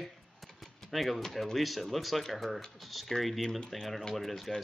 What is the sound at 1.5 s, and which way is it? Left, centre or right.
Speech, centre.